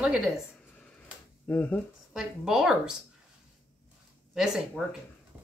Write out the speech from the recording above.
Look at this. It's like bars. This ain't working.